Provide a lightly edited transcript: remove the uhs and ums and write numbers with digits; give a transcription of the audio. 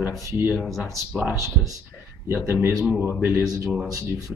As artes plásticas e até mesmo a beleza de um lance de futebol.